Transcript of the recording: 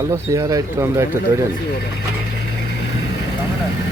ভালো চেহারা একটু আমরা একটু ধরে নিই।